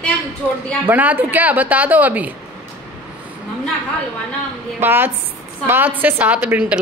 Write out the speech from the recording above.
हम छोड़ दिया। बना दूं क्या, बता दो अभी। हम ना खा हलवा ना, हम ये 5 से 7 मिनट।